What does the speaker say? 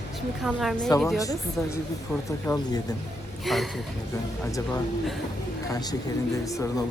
Şimdi kan vermeye gidiyoruz. Sabah şu kadarcık bir portakal yedim. Fark etmeden. Acaba kan şekerinde bir sorun olur?